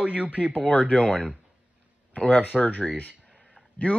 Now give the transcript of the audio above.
You people are doing who have surgeries. You